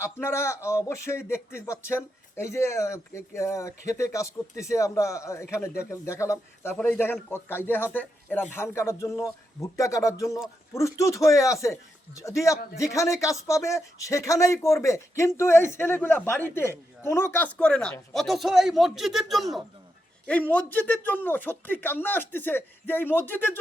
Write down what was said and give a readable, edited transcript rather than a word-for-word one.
আপনারা অবশ্যই দেখতে পাচ্ছেন এই যে খেতে কাজ করতেছে, আমরা এখানে দেখালাম। তারপরে এই দেখেন কাইদে হাতে এরা ধান কাটার জন্য, ভুট্টা কাটার জন্য প্রস্তুত হয়ে আছে। যদি যেখানে কাজ পাবে সেখানেই করবে, কিন্তু এই ছেলেগুলা বাড়িতে কোনো কাজ করে না। অথচ এই মসজিদের জন্য সত্যি কান্না আসতেছে যে এই মসজিদের।